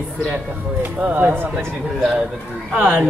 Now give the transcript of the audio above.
السراك أخويا. عطاك ديك اللعابه.